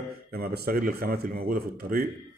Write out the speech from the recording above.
لما بستغل الخامات اللي موجودة في الطريق.